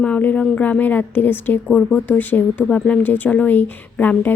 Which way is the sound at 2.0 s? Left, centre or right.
Left.